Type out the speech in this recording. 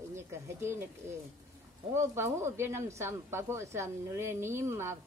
Nyi ke hede nek e. O bahu benam sam pago sam nule nim ma.